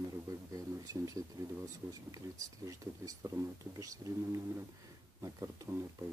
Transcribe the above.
ВГ 073 28 30 лежит этой стороной, то бишь серийным номером на картонной.